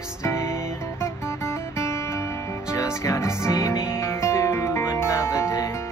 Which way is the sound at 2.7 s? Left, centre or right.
Left.